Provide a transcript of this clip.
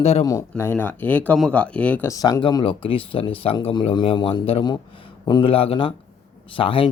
అందరము నైనా ఏకముగా ఏక సంఘంలో, క్రీస్తు అనే సంఘంలో మేము అందరము ఉండులాగున సహాయం.